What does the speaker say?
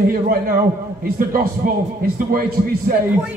Here right now is the gospel, it's the way to be saved.